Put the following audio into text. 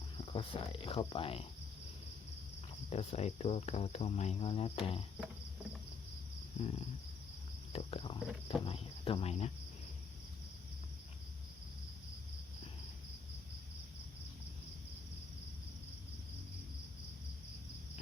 ก็ใส่เข้าไป จะใส่ตัวเก่าตัวใหม่ก็แล้วแต่ ตัวเก่าตัวใหม่ตัวใหม่นะ